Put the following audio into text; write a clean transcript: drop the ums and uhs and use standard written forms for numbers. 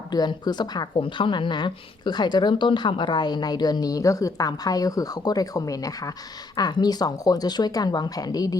เดือนพฤษภาคมเท่านั้นนะ คือใครจะเริ่มต้นทำอะไรในเดือนนี้ก็คือตามไพ่ก็คือเขาก็ recommend นะคะอ่ะมี 2 คนจะช่วยการวางแผนได้ดี